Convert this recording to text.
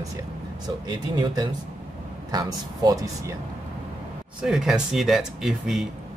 So 80 newtons times 40 cm. So you can see that if we